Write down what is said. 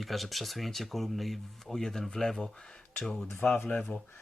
Że przesunięcie kolumny o 1 w lewo czy o 2 w lewo.